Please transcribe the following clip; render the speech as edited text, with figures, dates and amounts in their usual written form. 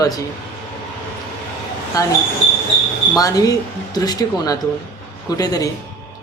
आणि मानवी दृष्टिकोनातून कुठेतरी.